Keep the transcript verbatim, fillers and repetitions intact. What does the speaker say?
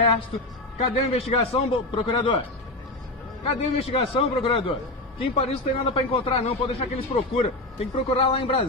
Exército. Cadê a investigação, procurador? Cadê a investigação, procurador? Aqui em Paris não tem nada para encontrar, não. Pode deixar que eles procuram. Tem que procurar lá em Brasília.